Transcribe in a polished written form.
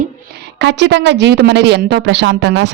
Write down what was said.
ఖచ్చితంగా జీవితం అనేది ఎంతో ప్రశాంతంగా.